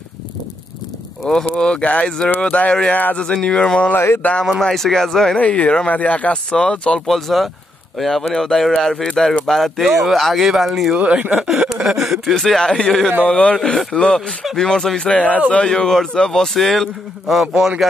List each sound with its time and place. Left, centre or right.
1.3 s speech: centre
3.9 s speech: left
4.5 s a man's voice: centre
5.4 s speech: centre
7.1 s a man's voice: centre
11.0 s speech: right
11.3 s a man's voice: centre
13.6 s a man's voice: centre
13.9 s a man's voice: centre